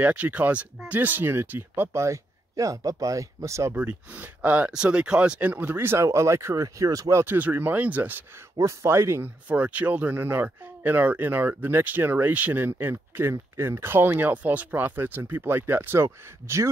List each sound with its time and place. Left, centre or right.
0.0 s speech: centre; by 3.7 s right
3.7 s speech: centre; by 7.3 s right
7.3 s speech: right
8.5 s speech: right
9.5 s speech: centre; by 16.7 s right